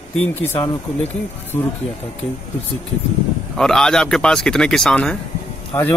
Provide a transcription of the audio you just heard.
3 किसानों को लेकर शुरू किया था तुलसी की खेती। और आज आपके पास कितने किसान हैं? आज।